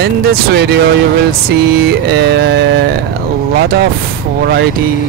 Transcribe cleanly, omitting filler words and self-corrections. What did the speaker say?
In this video you will see a lot of variety.